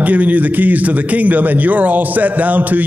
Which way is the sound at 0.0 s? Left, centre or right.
Right.